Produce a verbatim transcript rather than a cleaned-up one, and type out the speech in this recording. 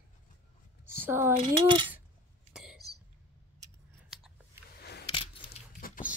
So I use this.